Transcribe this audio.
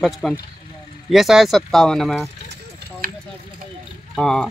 55, ये शायद 57 में है। हाँ।